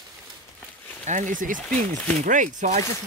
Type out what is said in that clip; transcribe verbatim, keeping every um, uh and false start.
And it's, it's been it's been great. So I just